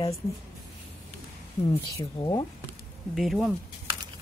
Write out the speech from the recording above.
Ничего. Берем.